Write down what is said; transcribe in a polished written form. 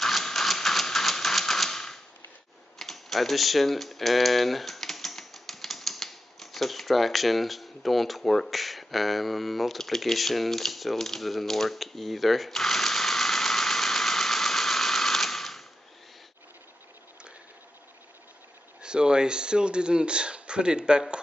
Addition and subtraction don't work. Multiplication still doesn't work either. So I still didn't put it back.